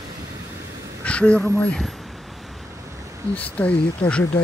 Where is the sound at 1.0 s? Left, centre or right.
Centre.